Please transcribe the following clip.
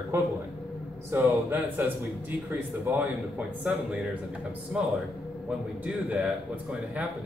Equivalent. So then it says we decrease the volume to 0.7 liters and it becomes smaller. When we do that, what's going to happen